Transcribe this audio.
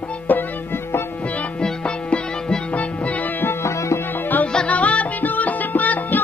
او زه نواب نور صفات.